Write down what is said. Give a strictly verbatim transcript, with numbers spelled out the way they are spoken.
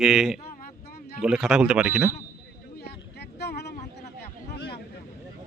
গোলে খাতা খুলতে পারে কিনা।